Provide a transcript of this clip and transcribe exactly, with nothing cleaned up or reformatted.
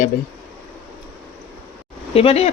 যাবে। এবারে।